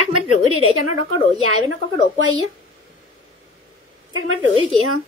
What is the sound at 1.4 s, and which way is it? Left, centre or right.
Speech, right.